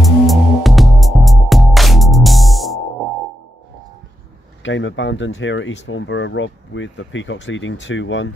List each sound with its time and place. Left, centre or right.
0.0 s music: centre
4.6 s speech: left